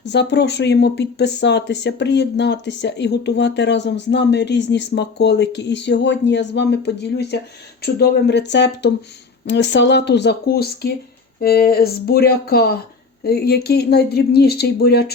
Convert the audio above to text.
Запрошуємо підписатися, приєднатися і готувати разом з нами різні смаколики. І сьогодні я з вами поділюся чудовим рецептом салату закуски з буряка, який найдрібніший бурячок.